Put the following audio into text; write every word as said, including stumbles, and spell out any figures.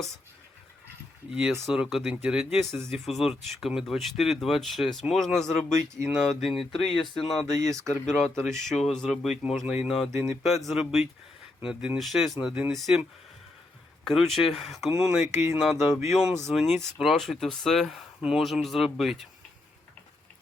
Є сорок один десять з дифузорчиками двадцять чотири двадцять шість. Можна зробити і на один і три, якщо треба, є карбюратори, з чого зробити. Можна і на один і п'ять зробити, на один і шість, на один і сім. Короче, кому на який треба об'єм, дзвоніть, спрашуйте, все можемо зробити.